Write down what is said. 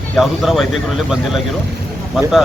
ಯಾವುದೇ ಥರ ವೈದ್ಯಕರು ಇಲ್ಲಿ ಬಂದಿಲ್ಲಾಗಿರು ಮತ್ತು.